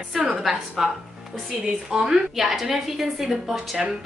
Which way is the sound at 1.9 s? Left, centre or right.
Centre.